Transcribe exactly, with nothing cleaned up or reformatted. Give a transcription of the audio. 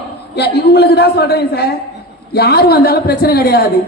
இவங்களுக்கு தான் சொல்றேன் சார், யாரு வந்தாலும் பிரச்சனை கிடையாது.